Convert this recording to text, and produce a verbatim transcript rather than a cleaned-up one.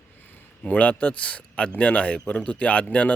मुळातच अज्ञान आहे, परंतु त्या अज्ञानात.